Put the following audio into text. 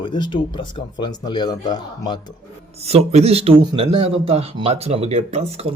ಇದಿಷ್ಟು ಪ್ರೆಸ್ ಕಾನ್ಫರೆನ್ಸ್ನಲ್ಲಿ ಆದಂಥ ಮಾತು. ಸೊ ಇದಿಷ್ಟು ನಿನ್ನೆ ಆದಂಥ ಮ್ಯಾಚ್ನ ಬಗ್ಗೆ ಪ್ರೆಸ್.